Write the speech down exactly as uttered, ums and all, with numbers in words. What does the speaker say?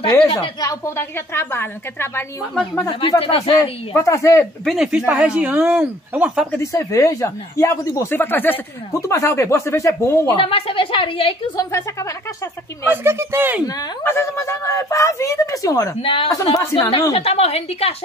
Já, o povo daqui já trabalha, não quer trabalho nenhum. Mas, mas, mas aqui vai trazer, vai trazer benefício para a região. É uma fábrica de cerveja. Não. E a água de você vai trazer. Não. Quanto mais água é boa, a cerveja é boa. Ainda mais cervejaria aí que os homens vão se acabar na cachaça aqui mesmo. Mas o que é que tem? Não. Mas, mas é para a vida, minha senhora. Não, mas você não vai assinar, não? Já tá morrendo de cachaça.